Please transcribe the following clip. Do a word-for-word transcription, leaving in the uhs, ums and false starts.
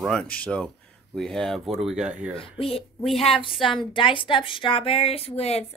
Brunch. So we have, what do we got here? We we have some diced up strawberries with